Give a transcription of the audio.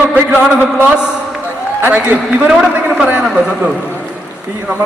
Big round of applause. Thank you. ഇവരോട് എന്തെങ്കിലും പറയാനുണ്ടോ സന്തു? ഈ നമ്മൾ